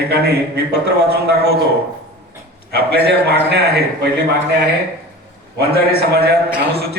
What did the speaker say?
ठिकाणी मी पत्र वाचून दाखवतो. आपल्या ज्या मागण्या आहेत, पहिली मागणी आहे वंजारी समाजात अनुसूचित.